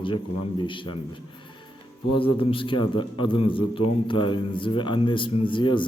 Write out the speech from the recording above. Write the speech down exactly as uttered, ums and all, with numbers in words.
Alacak olan bir işlemdir. Bu hazırladığımız kağıda adınızı, doğum tarihinizi ve anne isminizi yazın.